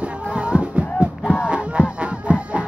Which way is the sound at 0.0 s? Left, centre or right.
Right.